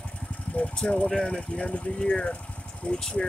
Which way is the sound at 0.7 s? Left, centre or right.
Left.